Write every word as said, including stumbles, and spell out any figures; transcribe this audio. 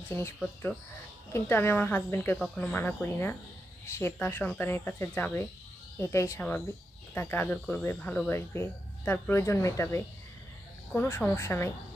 জিনিসপত্র। কিন্তু আমি আমার হাজব্যান্ডকে কখনো মানা করি না, সে তার সন্তানের কাছে যাবে, এটাই স্বাভাবিক। তাকে আদর করবে, ভালোবাসবে, তার প্রয়োজন মেটাবে, কোনো সমস্যা নাই।